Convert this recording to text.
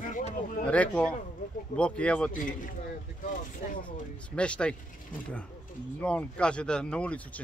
Rekao: "Boki, evo ti smeštaj." Da. On kaže da na ulicu će.